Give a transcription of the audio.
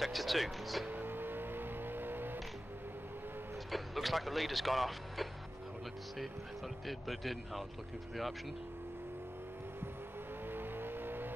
Sector 2. Looks like the leader's gone off. I would like to say I thought it did, but it didn't. I was looking for the option.